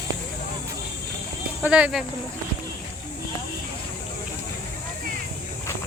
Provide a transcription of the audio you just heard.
কোথায় ব্যাগগুলো?